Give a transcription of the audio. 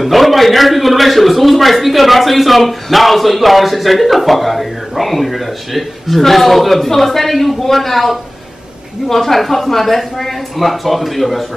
Nobody never speak on the relationship. As soon as somebody speak up, I tell you something. Now, so you got all this shit. Say, get the fuck out of here, bro. I don't want to hear that shit. You should So instead of you going out, you gonna try to talk to my best friend? I'm not talking to your best friend.